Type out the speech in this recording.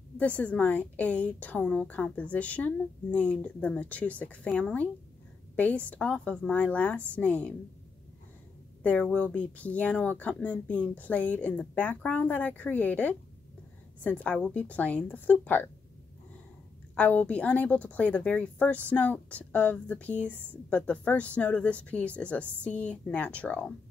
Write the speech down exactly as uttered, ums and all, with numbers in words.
This is my atonal composition named the Matusik Family, based off of my last name. There will be piano accompaniment being played in the background that I created, since I will be playing the flute part. I will be unable to play the very first note of the piece, but the first note of this piece is a C natural.